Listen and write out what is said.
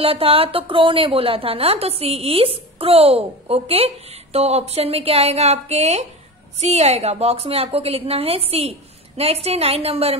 था? तो क्रो ने बोला था ना, तो C is crow. Okay, तो ऑप्शन में क्या आएगा आपके? सी आएगा। बॉक्स में आपको क्या लिखना है? सी। नेक्स्ट है 9 नंबर।